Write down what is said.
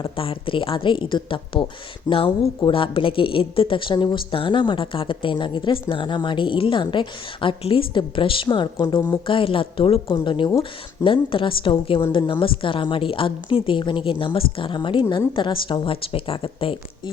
ಮಾಡ್ತಾ ಇರ್ತೀರಿ. ಆದರೆ ಇದು ತಪ್ಪು. ನಾವು ಕೂಡ ಬೆಳಗ್ಗೆ ಎದ್ದ ತಕ್ಷಣ ನೀವು ಸ್ನಾನ ಮಾಡೋಕ್ಕಾಗತ್ತೆ ಏನಾಗಿದ್ರೆ ಸ್ನಾನ ಮಾಡಿ, ಇಲ್ಲ ಅಂದರೆ at least brush ಮಾಡಿಕೊಂಡು ಮುಖ ಎಲ್ಲ ತೊಳ್ಕೊಂಡು ನೀವು ನಂತರ ಸ್ಟವ್ಗೆ ಒಂದು ನಮಸ್ಕಾರ ಮಾಡಿ, ಅಗ್ನಿ ದೇವನಿಗೆ ನಮಸ್ಕಾರ ಮಾಡಿ ನಂತರ ಸ್ಟವ್ ಹಚ್ಚಬೇಕಾಗತ್ತೆ.